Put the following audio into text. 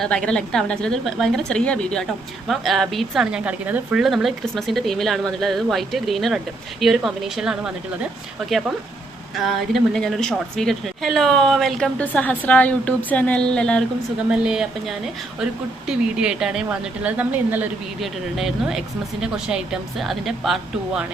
ഭയങ്കര ലെങ്ത് ആവേണ്ട, ഇതൊരു ഭയങ്കര ചെറിയ വീഡിയോ കേട്ടോ. അപ്പം ബീഡ്സ് ആണ് ഞാൻ കാണിക്കുന്നത്. ഫുള്ള് നമ്മൾ ക്രിസ്മസിന്റെ തീമിലാണ് വന്നിട്ടുള്ളത്. അതായത് white, green, red ഈ ഒരു കോമ്പിനേഷനിലാണ് വന്നിട്ടുള്ളത്. ഓക്കെ, അപ്പം ഇതിന് മുന്നേ ഞാനൊരു ഷോർട്സ് വീഡിയോ ഇട്ടിട്ടുണ്ട്. Hello, welcome to Sahasra YouTube channel. എല്ലാവർക്കും സുഖമല്ലേ? അപ്പം ഞാൻ ഒരു കുട്ടി വീഡിയോ ആയിട്ടാണ് വന്നിട്ടുള്ളത്. നമ്മൾ ഇന്നലെ ഒരു വീഡിയോ ഇട്ടിട്ടുണ്ടായിരുന്നു, എക്സ്മസിന്റെ കുറച്ച് ഐറ്റംസ്, അതിന്റെ പാർട്ട് 2 ആണ്.